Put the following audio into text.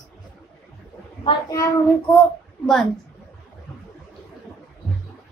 पत्र्याको बंद।